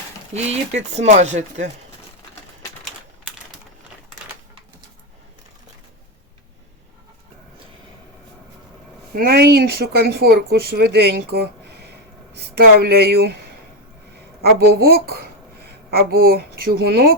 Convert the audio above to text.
Її підсмажити. На іншу конфорку швиденько ставляю або вок, або чугунок.